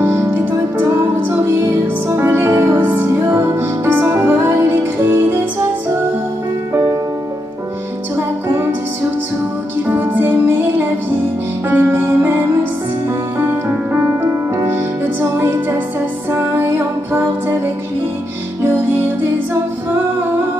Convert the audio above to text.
Et t'entendre ton rire s'envoler aussi haut que s'envolent les cris des oiseaux. Te raconter surtout qu'il faut aimer la vie et l'aimer même si le temps est assassin et emporte avec lui le rire des enfants.